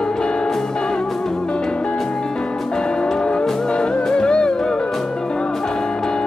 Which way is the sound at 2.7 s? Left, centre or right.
Left.